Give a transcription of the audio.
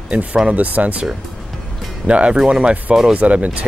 in front of the sensor. Now every one of my photos that I've been